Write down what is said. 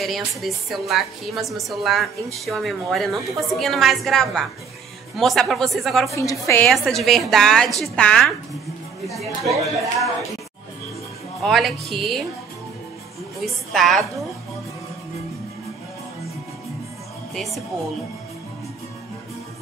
Diferença desse celular aqui, mas meu celular encheu a memória, não tô conseguindo mais gravar. Vou mostrar pra vocês agora o fim de festa de verdade, tá? Olha aqui o estado desse bolo.